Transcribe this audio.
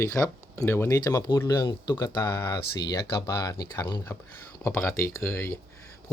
ดีครับ เดี๋ยววันนี้จะมาพูดเรื่องตุ๊กตาเสียกบาลอีกครั้งครับเพราะปกติเคย